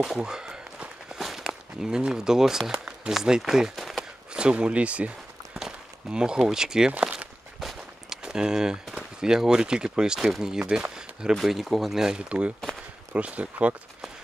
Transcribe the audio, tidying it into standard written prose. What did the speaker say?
Року мені вдалося знайти в цьому лісі моховички. Я говорю тільки про їстивні їди, гриби, нікого не агітую. Просто як факт.